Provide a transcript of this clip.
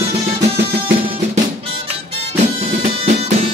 (no speech)